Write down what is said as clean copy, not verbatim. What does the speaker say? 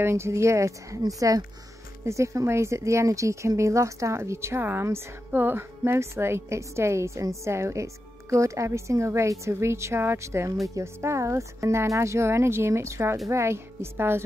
Into the earth. And so there's different ways that the energy can be lost out of your charms, but mostly it stays. And so it's good every single ray to recharge them with your spells, and then as your energy emits throughout the ray, your spells